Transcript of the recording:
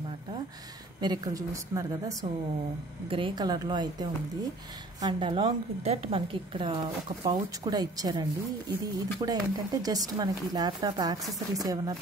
అనమాట. మీరు ఇక్కడ చూస్తున్నారు కదా, సో గ్రే కలర్లో అయితే ఉంది. And along with that మనకి ఇక్కడ ఒక పౌచ్ కూడా ఇచ్చారండి. ఇది కూడా ఏంటంటే జస్ట్ మనకి ల్యాప్టాప్ యాక్సెసరీస్ ఏమైనా.